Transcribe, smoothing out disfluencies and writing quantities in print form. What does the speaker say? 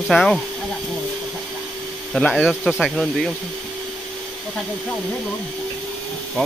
Sao? Thật lại cho sạch hơn tí không sao. Có.